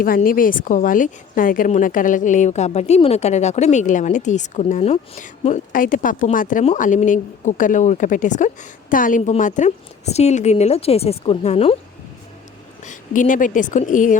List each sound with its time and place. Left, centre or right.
0.0 s a woman's voice: left
12.8 s a woman's voice: left